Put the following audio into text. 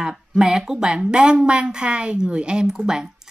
Mẹ của bạn đang mang thai người em của bạn.